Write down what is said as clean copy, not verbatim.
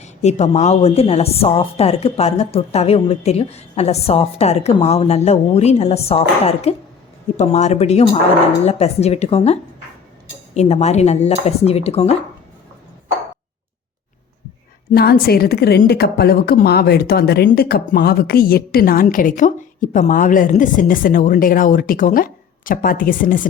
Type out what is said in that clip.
இப்போ மாவு வந்து நல்லா சாஃப்டாக இருக்குது பாருங்கள். தொட்டாவே உங்களுக்கு தெரியும், நல்லா சாஃப்டாக இருக்குது. மாவு நல்லா ஊறி நல்லா சாஃப்டாக இருக்குது. இப்போ மறுபடியும் மாவை நல்லா பிசைஞ்சு விட்டுக்கோங்க. இந்த மாதிரி நல்லா பிசைஞ்சு விட்டுக்கோங்க. நான் செய்கிறதுக்கு 2 கப் அளவுக்கு மாவு எடுத்தோம். அந்த 2 கப் மாவுக்கு 8 நான் கிடைக்கும். இப்போ மாவில் இருந்து சின்ன சின்ன உருண்டைகளாக உருட்டிக்கோங்க. சப்பாத்திக்கு சின்ன சின்ன.